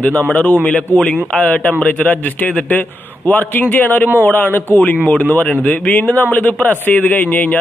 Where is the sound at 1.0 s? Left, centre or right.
Left.